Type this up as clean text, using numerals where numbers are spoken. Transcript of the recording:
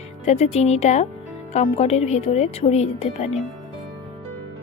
যাতে চিনিটা কামকটের ভেতরে ছড়িয়ে যেতে পারে।